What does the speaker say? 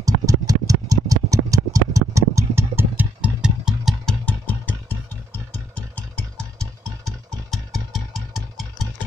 (no speech)